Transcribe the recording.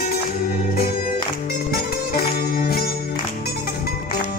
(no speech)